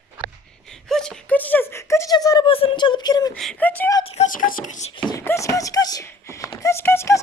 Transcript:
Kaç, kaçacağız. Kaçacağız arabasını çalıp Kerem'in. Kaç, hadi kaç, kaç, kaç. Kaç, kaç, kaç. Kaç, kaç, kaç.